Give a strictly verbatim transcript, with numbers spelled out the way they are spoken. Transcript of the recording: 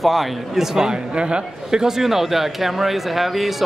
Fine, it's, it's fine. fine. Uh-huh. Because you know the camera is heavy, so.